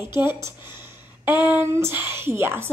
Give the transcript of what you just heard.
Like it. And yeah, so